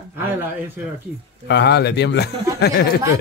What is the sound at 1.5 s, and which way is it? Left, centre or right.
A man's voice, left.